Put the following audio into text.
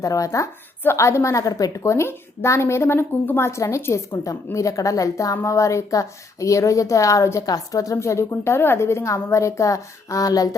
తర్వాత సో అది మనం అక్కడ పెట్టుకొని దాని మీద మనం కుంకుమార్చన అనేది చేసుకుంటాం. మీరు అక్కడ లలిత అమ్మవారి యొక్క ఏ రోజైతే ఆ రోజు యొక్క అష్టోత్తరం చదువుకుంటారు, అదేవిధంగా అమ్మవారి యొక్క లలిత.